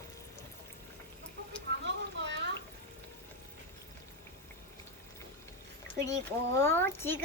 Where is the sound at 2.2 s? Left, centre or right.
Right.